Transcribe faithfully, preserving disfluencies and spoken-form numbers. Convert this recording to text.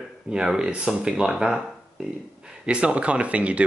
You know, it's something like that. It's not the kind of thing you do.